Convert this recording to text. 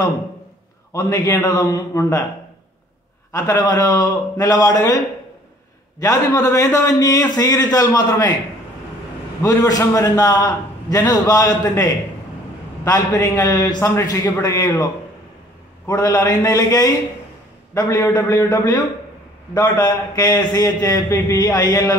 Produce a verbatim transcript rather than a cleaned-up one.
ഒന്നിക്കേണ്ടതും ഉണ്ട്. അത്തരമൊരു നിലപാടുകൾ ജാതിമതഭേദമന്യേ സ്വീകരിച്ചാൽ മാത്രമേ ഭൂരിപക്ഷം വരുന്ന ജനവിഭാഗത്തിന്റെ താല്പര്യങ്ങൾ സംരക്ഷിക്കപ്പെടുകയുള്ളൂ. കൂടുതൽ അറിയുന്നതിലേക്കായി W W W dot K C H P P I L.